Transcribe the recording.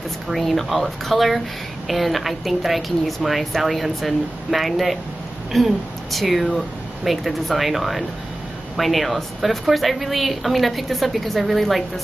This green olive color, and I think that I can use my Sally Hansen magnet to make the design on my nails. But of course, I picked this up because I really like this.